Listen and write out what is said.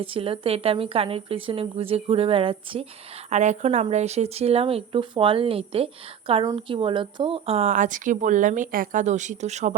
ছিল, তো এটা আমি কানের পেছনে গুজে ঘুরে বেড়াচ্ছি। আর এখন আমরা এসেছিলাম একটু ফল নিতে, কারণ কি বলতো, আজকে বললামই একাদশী, তো সবাই।